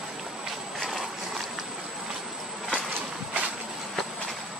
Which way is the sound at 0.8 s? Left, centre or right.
Centre.